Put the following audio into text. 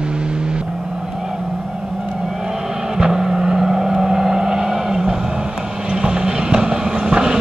(no speech)